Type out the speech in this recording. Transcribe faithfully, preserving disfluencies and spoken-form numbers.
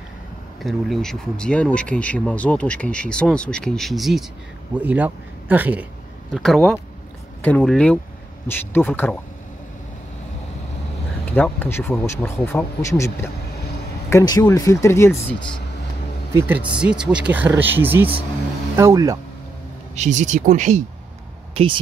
كنوليو نشوفو مزيان واش كاين شي مازوط، واش كاين شي essence، واش كاين شي زيت وإلى اخره. ال courroie كنوليو نشدو في ال courroie هكذا، كنشوفوه واش مرخوفه واش مجبده. كنمشيو للفلتر ديال الزيت. فلتر الزيت واش كيخرج شي زيت أو لا، شي زيت يكون حي. كيسي.